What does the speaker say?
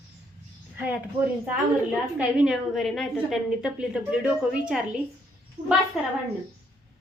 हाय, आता पोरींचं आवरलं. आज काय विनय वगैरे नाही, तर त्यांनी तपली तपली डोकं विचारली. बास करा भांडणं.